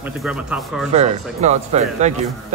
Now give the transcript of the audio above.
Went to grab my top card. Fair. No, it's fair. Yeah. Thank you.